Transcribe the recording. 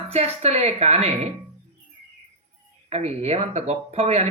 చేష్టలే కానీ అవి ఏమంత గొప్పవి.